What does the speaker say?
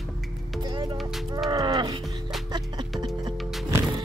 Pero.